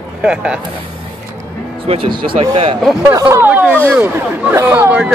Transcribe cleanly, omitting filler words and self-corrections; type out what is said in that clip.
Switches just like that. Oh, look at you. Oh my God.